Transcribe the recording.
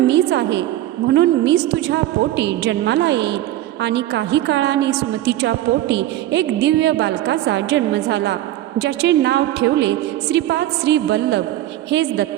मीच आहे, म्हणून मीच तुझ्या पोटी जन्माला येईल. आणि काही काळाने सुमतीच्या पोटी एक दिव्य बालकाचा जन्म झाला, ज्याचे नाव ठेवले श्रीपाद श्री वल्लभ. हेच दत्त.